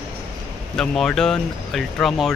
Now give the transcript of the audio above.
The modern, ultra modern.